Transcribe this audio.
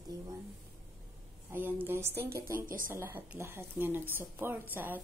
Iwan. Ayan guys, thank you, thank you sa lahat-lahat nga nag-support sa.